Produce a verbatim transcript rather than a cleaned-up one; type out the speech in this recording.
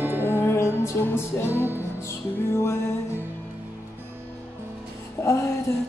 的人总显得虚伪，爱的。